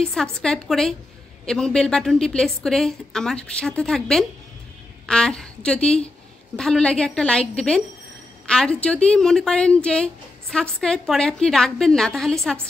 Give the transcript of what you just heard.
Subscribe করে এবং bell বাটনটি প্রেস করে আমার সাথে থাকবেন। আর যদি ভালো লাগে একটা লাইক দিবেন। আর যদি মনে করেন যে সাবস্ক্রাইব পরে আপনি রাখবেন না, তাহলে।